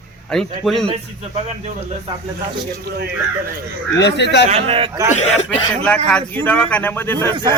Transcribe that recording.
आणि कोणी लसीचं बघा ना, तेवढं लस आपल्या तालुक्यात कुठं उपलब्ध नाही. लसीचा काल त्या पेशंटला खाजगी दवाखान्यामध्ये लस.